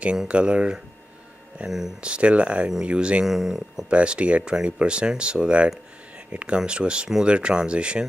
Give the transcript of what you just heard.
King color, and still I'm using opacity at 20% so that it comes to a smoother transition.